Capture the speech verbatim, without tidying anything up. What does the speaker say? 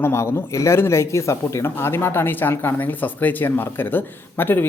പൂർണ്ണമാകുന്നു. എല്ലാവരും ലൈക്ക് ചെയ്ത് സപ്പോർട്ട് ചെയ്യണം. ആദ്യമായിട്ടാണ് ഈ ചാനൽ കാണുന്നതെങ്കിൽ സബ്സ്ക്രൈബ് ചെയ്യാൻ മറക്കരുത്. മറ്റൊരു.